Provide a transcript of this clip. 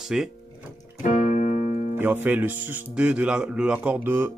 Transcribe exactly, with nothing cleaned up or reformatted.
C. Et on fait le sus deux de l'accord de